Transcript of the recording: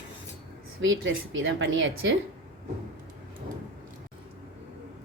Sweet recipe தான் பண்ணியாச்சு.